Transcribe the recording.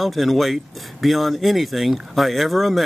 And weight beyond anything I ever imagined.